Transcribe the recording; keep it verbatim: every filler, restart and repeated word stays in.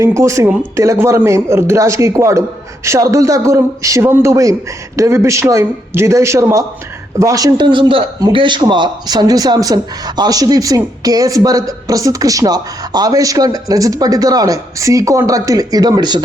റിങ്കു സിംഗും തിലക് വർമ്മയും ഋതുരാജ് ഗെയ്ക്വാഡും ഷർദുൽ താക്കൂറും ശിവം ദുബെയും Ravi ബിഷ്ണോയും Jithesh Sharma, Washington Sundar, Mukesh Kumar, Sanju Samson, Arshdeep Singh, K S Bharat, Prasidh Krishna, Avesh Khan, Rajat പട്ടിദറാണ് C കോൺട്രാക്റ്റിൽ ഇടം പിടിച്ചത്.